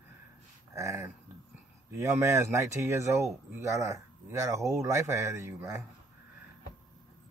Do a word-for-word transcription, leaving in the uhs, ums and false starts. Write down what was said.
And the young man's nineteen years old. You got a, you got a whole life ahead of you, man.